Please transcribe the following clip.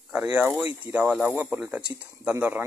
Cargué agua y tiraba el agua por el tachito, dando arranque.